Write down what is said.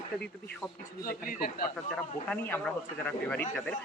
ইত্যাদি ইত্যাদি সব কিছু কিন্তু এখানে খুব, অর্থাৎ যারা বোটানি আমরা হচ্ছে যারা ফেভারিট যাদের।